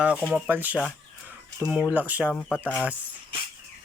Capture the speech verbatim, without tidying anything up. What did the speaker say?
Kumapal siya, tumulak siya pataas.